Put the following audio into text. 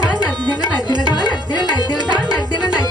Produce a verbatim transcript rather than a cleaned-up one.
धा ना धिन ना धिन धा ना धिन ना धिन धा ना धिन ना।